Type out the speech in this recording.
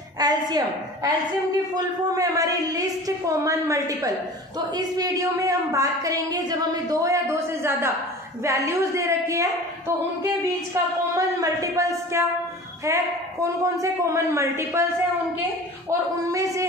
LCM. LCM की full form है हमारी least common multiple. तो इस वीडियो में हम बात करेंगे जब हमें दो या दो से ज्यादा वैल्यूज दे रखी है तो उनके बीच का कॉमन मल्टीपल्स क्या है, कौन कौन से कॉमन मल्टीपल्स हैं उनके, और उनमें से।